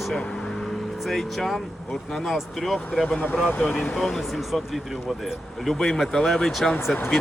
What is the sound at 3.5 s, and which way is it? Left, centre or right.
Speech, left.